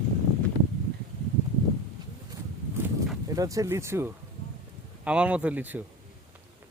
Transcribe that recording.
এটা হচ্ছে লিচু, আমার মতো লিচু।